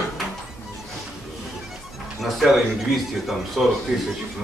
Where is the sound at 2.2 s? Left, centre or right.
Centre.